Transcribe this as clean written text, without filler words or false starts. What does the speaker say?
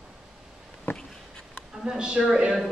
I'm not sure if